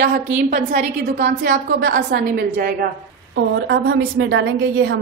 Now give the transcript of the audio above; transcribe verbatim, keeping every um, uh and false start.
या हकीम पंसारी की दुकान से आपको आसानी मिल जाएगा। और अब हम इसमें डालेंगे ये हम।